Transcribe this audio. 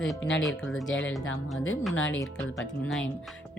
பின்னாடி இருக்கிறது ஜெயலலிதா அம்மா, அது முன்னாடி இருக்கிறது பார்த்திங்கன்னா.